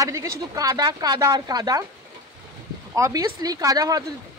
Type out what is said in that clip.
চারিদিকে শুধু কাদা কাদা আর কাদা। অবভিয়াসলি কাদা হওয়াতে।